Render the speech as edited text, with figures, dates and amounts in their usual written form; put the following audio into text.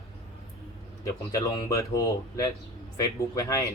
เดี๋ยวผมจะลงเบอร์โทรและ Facebook ไว้ให้